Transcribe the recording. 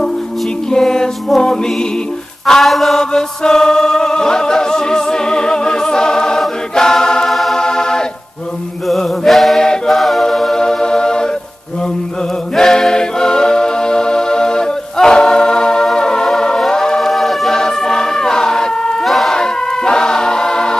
She cares for me. I love her so. What does she see in this other guy? From the neighborhood, from the neighborhood. Oh, just wanna cry, cry, cry.